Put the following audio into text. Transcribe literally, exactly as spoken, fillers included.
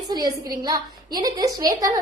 சொல்லி யோசிக்கிறீங்களா? எனக்கு ஸ்வேதா.